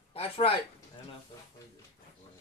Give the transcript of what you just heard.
That's right. I don't know if I've played this before.